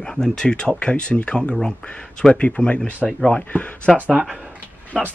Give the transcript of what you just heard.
And then two top coats and you can't go wrong. It's where people make the mistake. Right, so that's that. That's